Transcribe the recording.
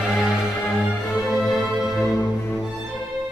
(no speech)